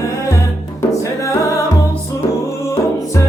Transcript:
Selam olsun.